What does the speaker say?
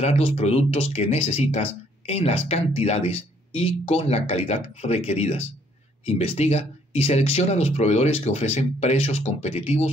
Los productos que necesitas en las cantidades y con la calidad requeridas. Investiga y selecciona los proveedores que ofrecen precios competitivos.